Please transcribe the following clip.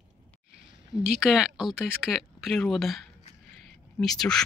Дикая алтайская природа. Мистер.